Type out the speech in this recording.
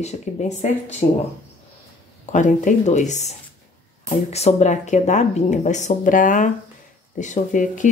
Deixa aqui bem certinho, ó. 42. Aí, o que sobrar aqui é da abinha. Vai sobrar, deixa eu ver aqui,